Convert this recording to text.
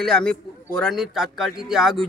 आम्ही पोरांनी तात्काळ ती आग.